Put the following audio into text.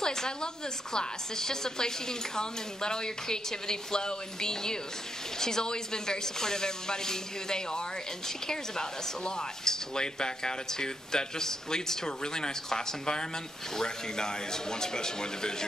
Place. I love this class. It's just a place you can come and let all your creativity flow and be you. She's always been very supportive of everybody being who they are, and she cares about us a lot. Laid-back attitude that just leads to a really nice class environment. Recognize one special individual.